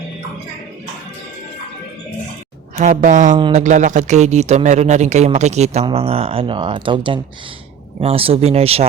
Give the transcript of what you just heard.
Habang naglalakad kayo dito, meron na rin kayo makikitang mga ano, tawag dyan, mga souvenir shop.